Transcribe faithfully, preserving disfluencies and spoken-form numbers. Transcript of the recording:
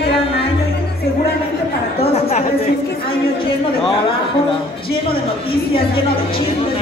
Gran año y seguramente para todos ustedes un año lleno de trabajo, lleno de noticias, lleno de chismes.